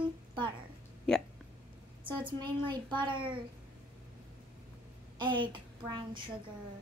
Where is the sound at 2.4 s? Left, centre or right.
Centre.